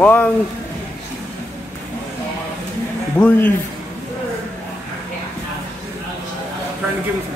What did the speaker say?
One. Breathe. Trying to give him some